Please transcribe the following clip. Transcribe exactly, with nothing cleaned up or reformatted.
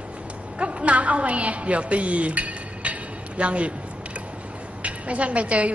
ก็น้ำเอาไปไง เดี๋ยวตี ยังอีก ไม่ใช่ไปเจอ